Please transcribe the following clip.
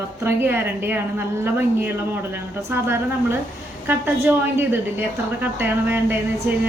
അത്ര ഗ്യാരണ്ടിയാണ്. നല്ല ഭംഗിയുള്ള മോഡലാണ് കേട്ടോ. സാധാരണ നമ്മൾ കട്ട ജോയിന്റ് ചെയ്തിട്ടില്ലേ, എത്ര കട്ടയാണ് വേണ്ടതെന്ന് വെച്ച് കഴിഞ്ഞാൽ.